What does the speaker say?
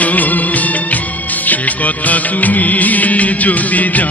সে কথা তুমি যদি।